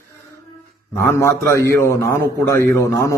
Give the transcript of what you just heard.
ನಾನು ಮಾತ್ರ ಹೀರೋ, ನಾನು ಕೂಡ ಹೀರೋ, ನಾನು.